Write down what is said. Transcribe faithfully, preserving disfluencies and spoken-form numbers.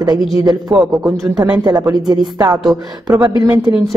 Dai vigili del fuoco, congiuntamente alla Polizia di Stato. Probabilmente l'incendio.